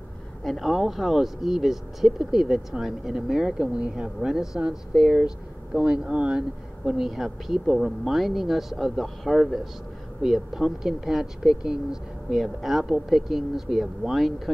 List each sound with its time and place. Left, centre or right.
0.4 s speech: centre
5.8 s speech: centre
6.9 s speech: centre